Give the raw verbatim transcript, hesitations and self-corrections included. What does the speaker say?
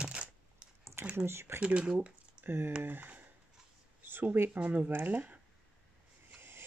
Je me suis pris le lot euh, souhait en ovale.